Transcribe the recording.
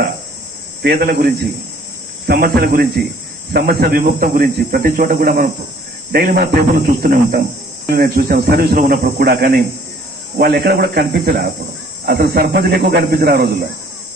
పేదల గురించి, సమస్యల గురించి, సమస్య విముక్తం గురించి ప్రతి చోట కూడా మనం డైలీ మన పేపర్లు చూస్తూనే ఉంటాం. నేను చూసాను సర్వీసులో ఉన్నప్పుడు కూడా, కానీ వాళ్ళు ఎక్కడ కూడా కనిపించలే. అప్పుడు అసలు సర్పంచ్లు ఎక్కువ కనిపించరు ఆ రోజుల్లో.